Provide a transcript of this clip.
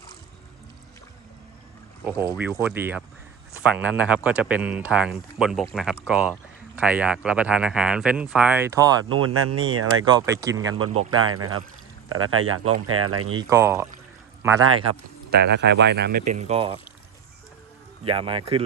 โอ้โห วิวโคตรดีครับ ฝั่งนั้นนะครับก็จะเป็นทางบนบกนะครับ ก็ใครอยากรับประทานอาหารเฟรนช์ฟรายทอดนู่นนั่นนี่อะไรก็ไปกินกันบนบกได้นะครับ แต่ถ้าใครอยากล่องแพอะไรอย่างนี้ก็ มาได้ครับ แต่ถ้าใครว่ายน้ำไม่เป็นก็ อย่ามาขึ้น